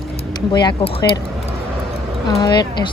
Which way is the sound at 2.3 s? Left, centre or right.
Centre.